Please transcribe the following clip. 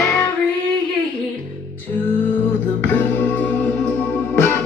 Married to the blues.